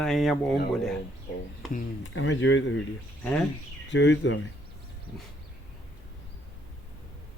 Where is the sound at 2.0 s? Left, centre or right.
Left.